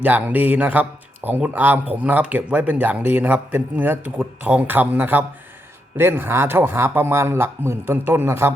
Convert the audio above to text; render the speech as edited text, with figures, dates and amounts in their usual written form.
อย่างดีนะครับ ของคุณอาร์มผมนะครับ เก็บไว้เป็นอย่างดีนะครับ เป็นเนื้อตะกรุดทองคำนะครับ เล่นหาเช่าหาประมาณหลักหมื่นต้นๆนะครับ